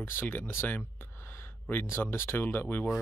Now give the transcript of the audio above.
We're still getting the same readings on this tool that we were